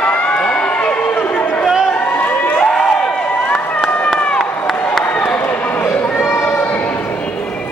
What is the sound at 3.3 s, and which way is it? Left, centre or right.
Run, left.